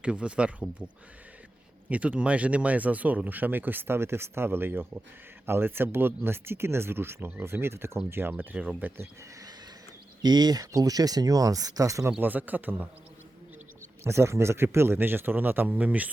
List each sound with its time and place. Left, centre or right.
0.0 s speech: centre
1.9 s speech: right
8.4 s speech: right
10.4 s speech: right
12.2 s speech: right
14.0 s speech: right